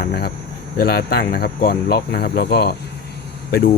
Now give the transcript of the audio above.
นะครับ เวลาตั้งนะครับก่อนล็อกนะครับเราก็ ไปดู